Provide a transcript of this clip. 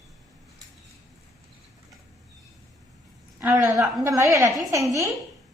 அவ்வளோதான். இந்த மாதிரி எல்லாத்தையும் செஞ்சு.